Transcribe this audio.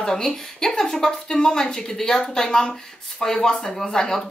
Mi, jak na przykład w tym momencie, kiedy ja tutaj mam swoje własne wiązanie od